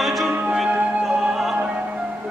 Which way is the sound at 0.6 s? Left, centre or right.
Right.